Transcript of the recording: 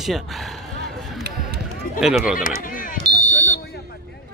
El error también.